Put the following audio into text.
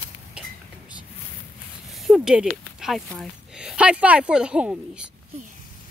You did it. High five. High five for the homies. Yeah.